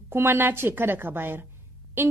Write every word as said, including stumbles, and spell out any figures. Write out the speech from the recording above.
Kuma na ce kada ka bayar. In.